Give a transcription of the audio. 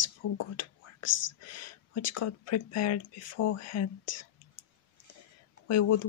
For good works, which God prepared beforehand. We would.